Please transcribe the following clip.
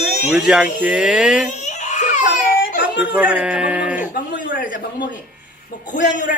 울지 않기. 슈퍼맨 멍멍이 오라 그랬자. 슈퍼맨. 멍멍이 멍멍이 오라 그러자. 멍멍이. 뭐 고양이 오라.